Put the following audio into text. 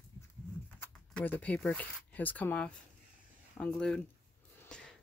where the paper has come off unglued.